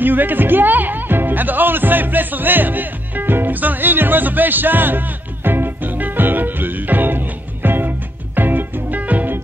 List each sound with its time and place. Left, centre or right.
0.0 s speech: right
8.4 s music: right